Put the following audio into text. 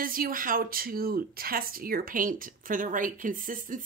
You how to test your paint for the right consistency.